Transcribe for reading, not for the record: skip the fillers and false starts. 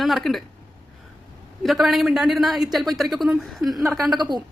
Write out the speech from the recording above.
നടക്കുന്നുണ്ട്. ഇതൊക്കെ വേണമെങ്കിൽ മിണ്ടാണ്ടിരുന്നാൽ ചിലപ്പോൾ ഇത്രയ്ക്കൊന്നും നടക്കാണ്ടൊക്കെ പോകും.